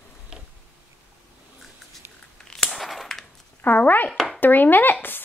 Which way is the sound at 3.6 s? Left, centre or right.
Left.